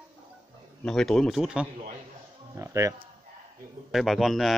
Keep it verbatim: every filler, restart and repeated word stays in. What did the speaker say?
Nó hơi tối một chút phải không? Đó, đây ạ. Đây bà con.